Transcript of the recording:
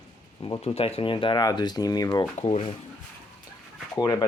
Bo tutaj to nie da rady z nimi, bo kury. Kury.